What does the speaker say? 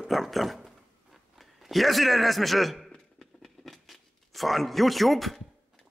Hier ist wieder der Michel von YouTube.